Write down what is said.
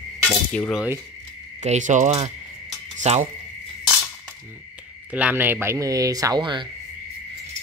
1,5 triệu, cây số 6. Cái lam này 76 ha.